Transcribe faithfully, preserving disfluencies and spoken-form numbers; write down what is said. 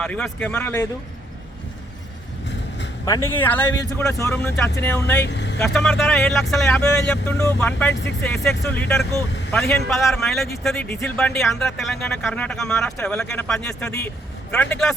Reverse camera లేదు. బండికి alloy wheels కూడా షోరూమ్ నుంచి వచ్చినాయి ఉన్నాయి. కస్టమర్ ధర ఏడు లక్షల యాభై వేలు చెప్తుండు. One point six SX, లీటర్కు పదిహేను పదహారు మైలేజ్ ఇస్తుంది. డీజిల్ బండి. ఆంధ్ర, తెలంగాణ, కర్ణాటక, మహారాష్ట్ర ఎవరికైనా పనిచేస్తుంది. Front glass.